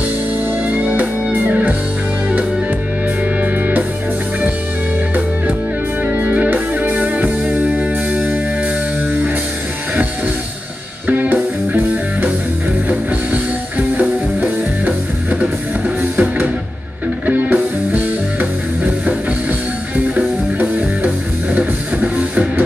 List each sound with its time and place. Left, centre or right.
0.7 s music: right
3.3 s music: right
6.0 s music: right
7.4 s music: centre
7.7 s music: right
11.1 s music: right
20.2 s music: right